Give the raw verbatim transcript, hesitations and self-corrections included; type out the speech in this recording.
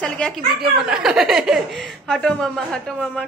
चल गया कि वीडियो बना। हटो मम्मा, हटो मम्मा।